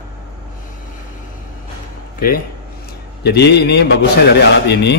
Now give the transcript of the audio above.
Oke. Jadi ini bagusnya dari alat ini.